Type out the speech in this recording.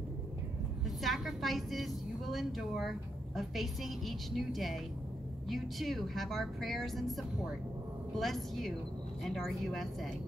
The sacrifices you will endure of facing each new day, you too have our prayers and support. Bless you and our USA.